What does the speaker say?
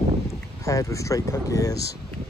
Paired with straight cut gears.